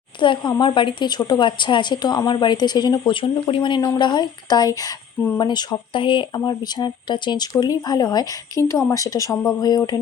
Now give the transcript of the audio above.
তো দেখো, আমার বাড়িতে ছোটো বাচ্চা আছে, তো আমার বাড়িতে সেই জন্য প্রচণ্ড পরিমাণে নোংরা হয়। তাই মানে সপ্তাহে আমার বিছানাটা চেঞ্জ করলেই ভালো হয়, কিন্তু আমার সেটা সম্ভব হয়ে ওঠে না।